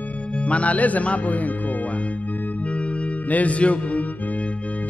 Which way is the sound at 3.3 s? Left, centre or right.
Left.